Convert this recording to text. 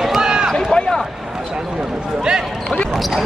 死鬼啊！